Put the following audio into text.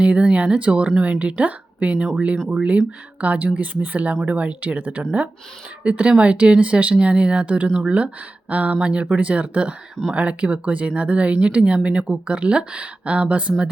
ഇത് ഞാൻ ചോറിന് വേണ്ടിയിട്ട് പിന്നെ ഉള്ളിയും കാജും കിസ്മിസ് എല്ലാം കൂടി വഴറ്റിയെടുത്തിട്ടുണ്ട്. ഇത്രയും വഴറ്റിയതിന് ശേഷം ഞാൻ ഇതിനകത്തൊരു നുള്ള് മഞ്ഞൾപ്പൊടി ചേർത്ത് ഇളക്കി വെക്കുകയാണ് ചെയ്യുന്നത്. അത് കഴിഞ്ഞിട്ട് ഞാൻ പിന്നെ കുക്കറിൽ ബസുമതി.